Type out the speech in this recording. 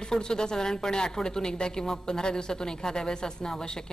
Food सुद्धा साधारणपणे आठवड्यातून एकदा किंवा 15 दिवसातून एखाद्या वेळेस असणं आवश्यक आहे.